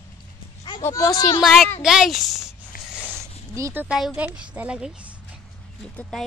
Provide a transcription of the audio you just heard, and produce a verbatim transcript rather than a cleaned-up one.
Opo si Mark, guys. Dito tayo, guys. Tara, guys. Dito tayo.